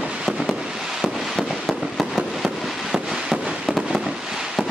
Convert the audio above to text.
(no speech)